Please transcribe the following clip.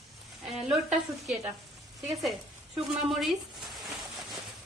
লোটটা শুটকি এটা, ঠিক আছে? শুকনা মরিচ।